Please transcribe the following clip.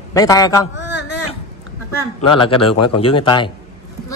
Lấy tay ra con. Nó là cái được mà còn dưới cái tay.